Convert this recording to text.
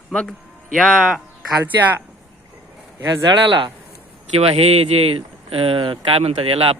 मग या खालच्या ह्या जळाला किंवा हे जे काय म्हणतात याला.